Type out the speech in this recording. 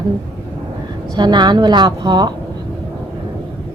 ฉะนั้นเวลาเพาะ